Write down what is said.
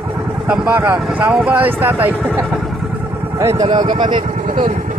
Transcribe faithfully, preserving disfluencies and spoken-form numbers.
Tambaka. Kasama ko pala si tatay. Ay, dalawa kapatid. Ito.